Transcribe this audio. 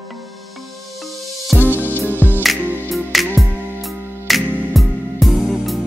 (no speech)